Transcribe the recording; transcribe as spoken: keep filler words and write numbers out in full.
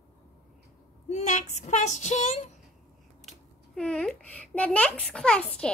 Next question. Hmm. The next question.